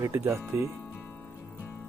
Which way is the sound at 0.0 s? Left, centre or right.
Right.